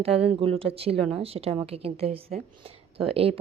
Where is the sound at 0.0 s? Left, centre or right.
Right.